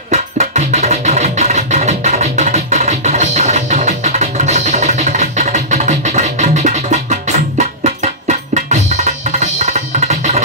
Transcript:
(no speech)